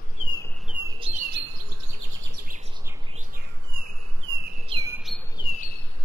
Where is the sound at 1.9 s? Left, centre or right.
Right.